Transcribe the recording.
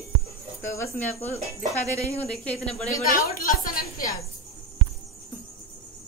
तो बस मैं आपको दिखा दे रही हूँ। देखिए इतने बड़े बड़े, विदाउट लहसुन एंड प्याज।